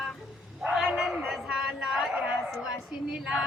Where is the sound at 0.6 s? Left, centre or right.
Centre.